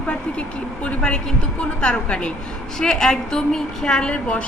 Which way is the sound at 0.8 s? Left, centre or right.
Left.